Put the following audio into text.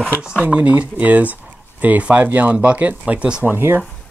The first thing you need is a 5-gallon bucket like this one here.